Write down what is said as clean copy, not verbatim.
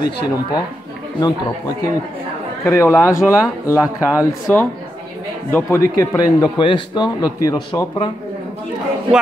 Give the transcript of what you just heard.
Vicino un po', non troppo. Creo l'asola, la calzo, dopodiché prendo questo, lo tiro sopra.